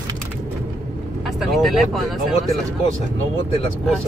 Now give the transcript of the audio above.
Hasta mi teléfono. No bote las cosas, no bote las cosas.